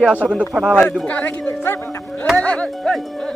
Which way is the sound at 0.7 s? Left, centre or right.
Centre.